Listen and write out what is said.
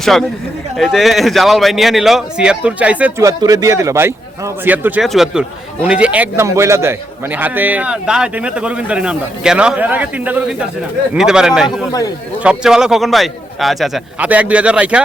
দর্শক, এই যে জালাল ভাই নিয়ে নিল, 76 চাইছে, 74-এ দিয়ে দিল ভাই। 76 চাই 74। উনি যে একদম বইলা দেয়, মানে হাতে গরু কিনতে পারি না আমরা। কেন? এর আগে তিনটা গরু কিনতে পারছি না। নিতে পারেন নাই। সবচেয়ে ভালো খোকন ভাই। আচ্ছা আচ্ছা, হাতে 1-2 হাজার রাইখা।